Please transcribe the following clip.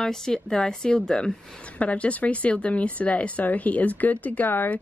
That I sealed them, but I've just resealed them yesterday, so he is good to go.